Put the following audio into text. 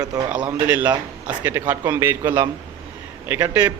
তো আলহামদুলিল্লাহ আজকে একটা খাট কমপ্লিট করলাম। এই খাটে।